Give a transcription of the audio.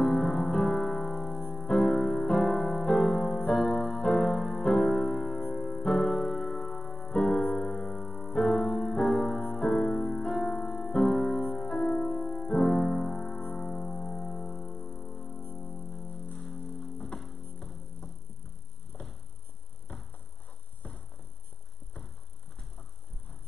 (no speech)